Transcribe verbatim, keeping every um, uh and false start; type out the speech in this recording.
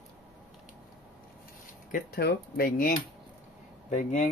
Kích thước bề ngang, bề ngang.